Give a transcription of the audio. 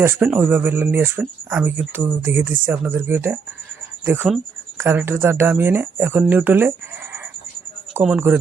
আসবেন ওইভাবে নিয়ে আসবেন। আমি কিন্তু দেখিয়ে দিচ্ছি আপনাদেরকে এটা। দেখুন, কারেন্টের তারটা আমি এনে এখন নিউট্রালে কমন করে।